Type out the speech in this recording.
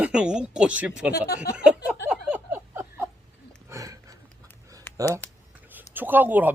웃고 싶어라. 어? 축하곡을.